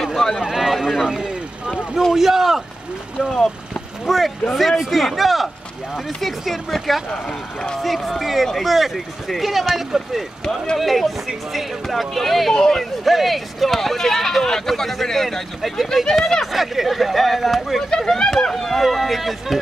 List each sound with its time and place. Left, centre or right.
0.0 s a sound: centre
0.4 s vehicle: centre
2.1 s speech: centre
3.2 s speech: centre
7.1 s speech: left
7.8 s speech: centre
17.8 s speech: centre